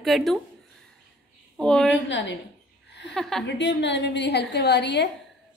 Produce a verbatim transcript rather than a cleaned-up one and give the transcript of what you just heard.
कर दूँ और वीडियो बनाने में वीडियो बनाने में मेरी हेल्प करवा रही है।